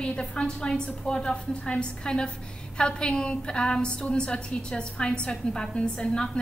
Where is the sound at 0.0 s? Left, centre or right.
Centre.